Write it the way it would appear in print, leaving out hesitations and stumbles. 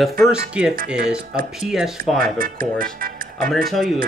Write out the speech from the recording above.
The first gift is a PS5, of course. I'm going to tell you a